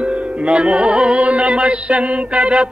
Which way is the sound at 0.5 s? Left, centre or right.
Centre.